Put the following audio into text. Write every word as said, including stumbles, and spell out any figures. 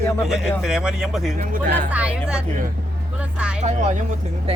แสดงว่านี่ยังไม่ถึง คนละสาย ยังไม่ถึง คนละสาย ไปอ่อนยังมาถึงแต่